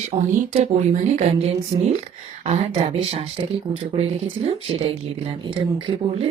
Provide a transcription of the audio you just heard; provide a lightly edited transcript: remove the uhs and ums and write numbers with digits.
অনেকটা পরিমাণে condense milk আর ডাবের শাঁসটাকে কুচো করে রেখেছিলাম, সেটাই দিয়ে দিলাম। এটা মুখে পড়লে।